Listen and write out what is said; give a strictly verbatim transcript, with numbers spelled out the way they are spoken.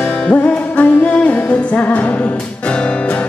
Where I never die.